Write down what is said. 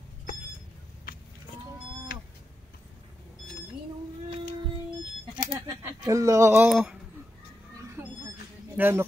Hello. Gaano.